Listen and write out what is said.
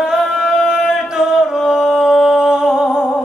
닳도록.